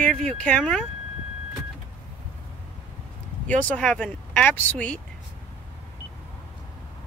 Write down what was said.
Rear view camera. You also have an app suite.